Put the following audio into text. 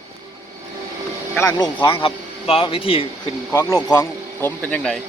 กำลังลงของครับว่าวิธีขึ้นของลงของผมเป็นยังไง